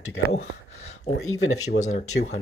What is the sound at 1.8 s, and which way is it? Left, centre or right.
Speech, left.